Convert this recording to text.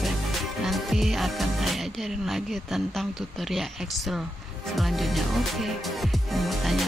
Nanti akan saya ajarin lagi tentang tutorial Excel selanjutnya. Oke, yang mau tanya.